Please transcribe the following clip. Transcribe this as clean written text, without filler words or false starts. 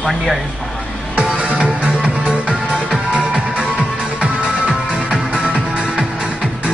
வண்டியாக யூஸ் பண்ணலாம்.